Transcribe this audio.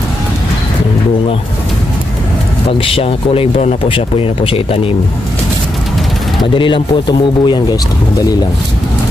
Yung bunga. Pag siya kulay brown na po siya, pwede na po siya itanim. Madali lang po tumubo yan guys, madali lang.